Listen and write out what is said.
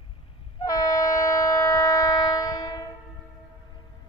(no speech)